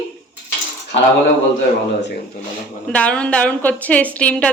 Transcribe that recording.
খারাপ হলেও বলতে হবে ভালো আছে কিন্তু। দারুণ দারুণ করছে স্টিমটা।